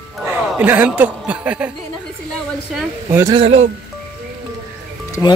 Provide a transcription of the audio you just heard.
Inaantok pa. Hindi, nasisilawan siya. Mga tara sa loob.